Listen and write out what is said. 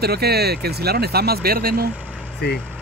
Creo que ensilaron está más verde, ¿no? Sí.